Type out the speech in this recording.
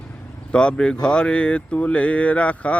তবে ঘরে তুলে রাখা।